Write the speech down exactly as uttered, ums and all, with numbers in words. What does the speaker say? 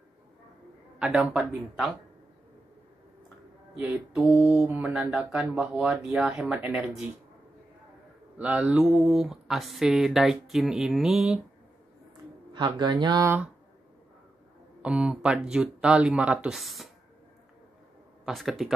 Ada empat bintang, yaitu menandakan bahwa dia hemat energi. Lalu A C Daikin ini harganya empat juta lima ratus. Pas ketika